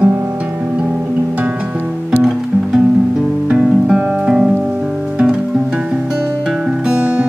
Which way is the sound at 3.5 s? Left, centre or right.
Centre.